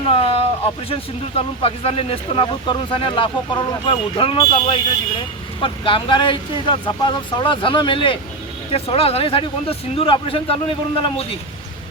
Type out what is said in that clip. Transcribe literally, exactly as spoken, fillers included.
Operation सिंदूर चालून पाकिस्तानले नेस्तनाबूत करून सान्या लाखो करोड रुपये उधळणं चालू आहे इकडे तिकडे, पण कामगाराचे इथं झपाझप सोळा जणं मेले, ते सोळा जणांसाठी कोणतं सिंदूर ऑपरेशन चालू नाही करून दिला मोदी.